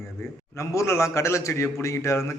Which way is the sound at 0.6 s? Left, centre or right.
Left.